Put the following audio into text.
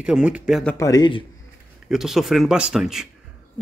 Fica muito perto da parede. Eu tô sofrendo bastante.